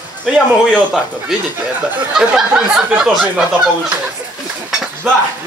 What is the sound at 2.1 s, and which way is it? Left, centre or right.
Speech, centre.